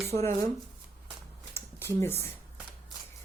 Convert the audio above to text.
Soralım. Kimiz?